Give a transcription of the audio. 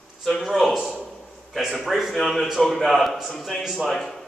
Some rules. Okay, so briefly I'm going to talk about some things like